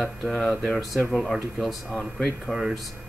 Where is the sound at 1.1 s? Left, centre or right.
Centre.